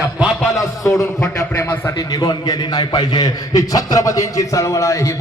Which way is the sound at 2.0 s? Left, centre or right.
Left.